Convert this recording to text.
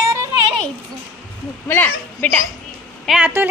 नाही राहायचं. मला बेटा, ए अतुल.